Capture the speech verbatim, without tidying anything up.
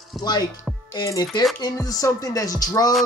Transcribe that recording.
Like, and if they're into something that's drugs,